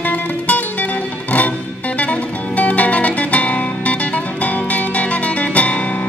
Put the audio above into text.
(no speech)